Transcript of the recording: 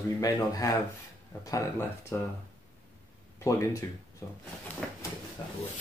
You may not have a planet left to plug into, so get this out of the way.